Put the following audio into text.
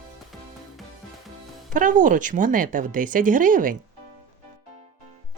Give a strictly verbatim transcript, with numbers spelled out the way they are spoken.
Праворуч монета в десять гривень.